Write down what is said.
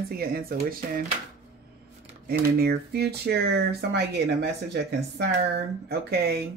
To your intuition in the near future. Somebody getting a message of concern, okay?